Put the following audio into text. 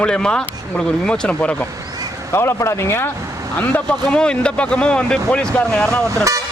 மூலியமா உங்களுக்கு ஒரு விமோச்சனம் பிறக்கும். கவலைப்படாதீங்க. அந்த பக்கமும் இந்த பக்கமும் வந்து போலீஸ்காரங்க யாருன்னா ஒருத்தர்.